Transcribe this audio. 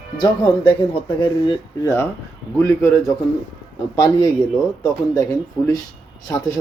যখন দেখেন হত্যাকারীরা গুলি করে যখন পালিয়ে গেল, তখন দেখেন পুলিশ সাথে সাথে।